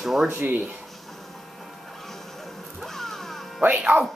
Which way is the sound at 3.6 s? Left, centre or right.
Right.